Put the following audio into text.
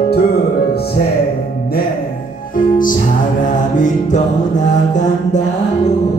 둘, 셋, 넷. 사람이 떠나간다고.